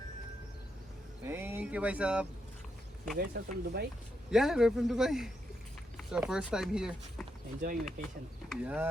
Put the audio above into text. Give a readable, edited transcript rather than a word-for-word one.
Thank you, Bhai Sahab. You guys are from Dubai? Yeah, we're from Dubai. It's our first time here. Enjoying vacation. Yeah.